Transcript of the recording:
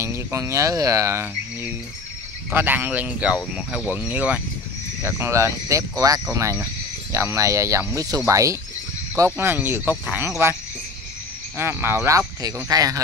Như con nhớ là như có đăng lên rồi một hai quận như các bác. Rồi con lên tiếp cô bác con này nè. Dòng này là dòng Mitsu 7, cốt nó như cốt thẳng các bác. Đó, màu lóc thì con thấy hơi.